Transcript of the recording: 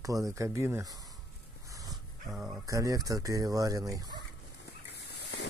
Кабины, коллектор переваренный.